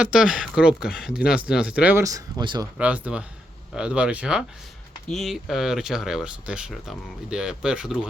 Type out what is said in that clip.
Коробка 12-12 реверс. Ось о, раз, два, два рычага. І рычаг реверсу. Теж там іде перша, друга.